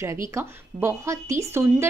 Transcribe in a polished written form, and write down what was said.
रवि का बहुत ही सुंदर।